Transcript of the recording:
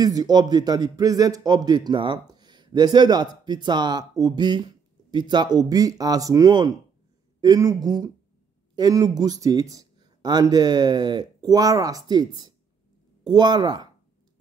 This is the update and the present update now. They say that Peter Obi has won Enugu State and Kwara State. Kwara.